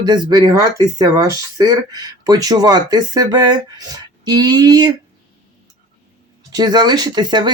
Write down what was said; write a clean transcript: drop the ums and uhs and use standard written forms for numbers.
Буде зберігатися ваш сир, почувати себе і чи залишитеся ви.